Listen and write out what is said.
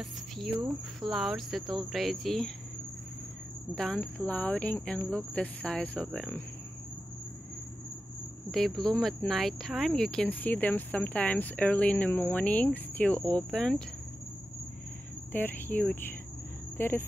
There's few flowers that already done flowering, and look the size of them. They bloom at night time. You can see them sometimes early in the morning, still opened. They're huge. There is